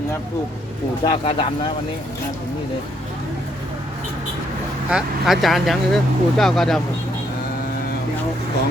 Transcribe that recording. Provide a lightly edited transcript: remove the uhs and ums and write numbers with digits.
ครับรูปปู่เจ้ากาดำนะวันนี้นะถึงนี่เลย อาจารย์ยังคือปู่เจ้ากาดำ ของ